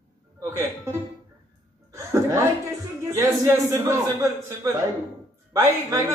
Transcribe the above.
Okay. भाई कैसे guess? Yes, simple, simple, simple. भाई। भाई, मैग्ना।